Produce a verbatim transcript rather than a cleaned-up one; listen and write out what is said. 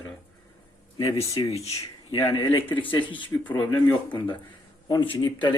Ne bir switch. Yani elektriksel hiçbir problem yok bunda. Onun için iptal.